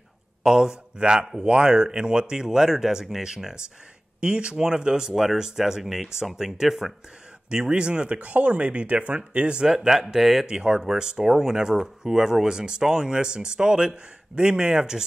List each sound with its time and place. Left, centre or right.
0.4 s speech: centre
7.4 s speech: centre